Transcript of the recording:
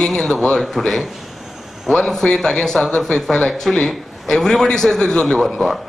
In the world today, one faith against another faith, while actually everybody says there is only one God.